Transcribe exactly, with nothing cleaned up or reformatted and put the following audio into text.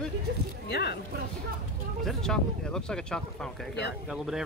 Yeah. Is that a chocolate? Yeah, it looks like a chocolate funnel cake. Yep. All right, got a little bit of